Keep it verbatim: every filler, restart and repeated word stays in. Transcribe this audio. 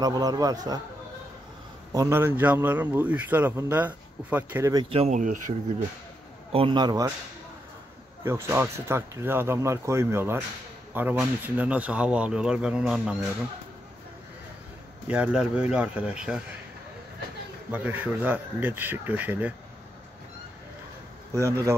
Arabalar varsa onların camlarının bu üst tarafında ufak kelebek cam oluyor sürgülü. Onlar var. Yoksa aksi takdirde adamlar koymuyorlar. Arabanın içinde nasıl hava alıyorlar ben onu anlamıyorum. Yerler böyle arkadaşlar. Bakın şurada led ışık döşeli. Bu yanda da